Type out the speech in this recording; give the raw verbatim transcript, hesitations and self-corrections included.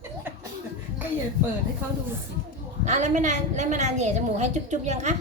ก็อย่าเปิดให้เขาดูสิ อ่ะแล้วแม่นานแล้วแม่นานเหย่จมูกให้จุ๊บจุ๊บยังคะ